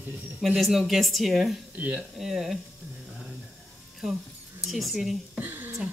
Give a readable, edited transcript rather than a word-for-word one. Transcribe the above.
When there's no guest here. Yeah. Yeah. Cool. Cheers, sweetie.